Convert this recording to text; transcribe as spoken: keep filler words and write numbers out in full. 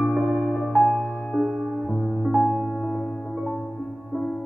(no speech)